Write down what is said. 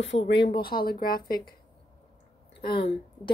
Beautiful rainbow holographic.